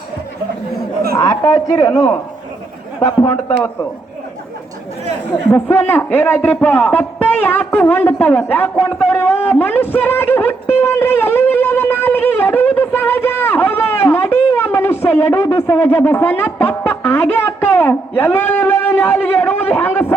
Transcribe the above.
ಆಟ ಹಚ್ಚಿರೇನು? ತಪ್ಪು ಹೊಂಟ್ತಾವತ್ತು. ಬಸವಣ್ಣ. ಏನಾಯ್ತ್ರಿಪ್ಪ? ತಪ್ಪೆ ಯಾಕೆ ಹೊಂಡ್ತವ? ಯಾಕೆ ಹೊಂಟ್ತಾವ್ರಿ ಇವ? ಮನುಷ್ಯರಾಗಿ ಹುಟ್ಟಿವಂದ್ರೆ ಎಲ್ಲವಿಲ್ಲದ ನಾಲಿಗೆ ಎಡುವುದು ಸಹಜ. ಹೌದು. ನಡೆಯುವ ಮನುಷ್ಯ ಎಡುವುದು ಸಹಜ ಬಸವಣ್ಣ, ತಪ್ಪ ಆಗೇ ಅಕ್ಕವ. ಎಲ್ಲೂ ಇಲ್ಲದ ನ್ಯಾಲಿಗೆ ಎಡುವುದು ಹೆಂಗ?